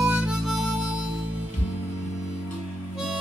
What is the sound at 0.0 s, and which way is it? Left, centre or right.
Harmonica, centre.